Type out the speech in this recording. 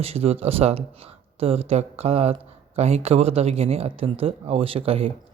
शिजवत असाल तर त्या काळात काही खबरदारी घेणे अत्यंत आवश्यक आहे.